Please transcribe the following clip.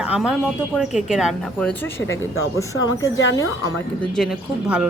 আমার মতো করে কে কে রান্না করেছো সেটা কিন্তু অবশ্যই আমাকে জানিও, আমার কিন্তু জেনে খুব ভালো।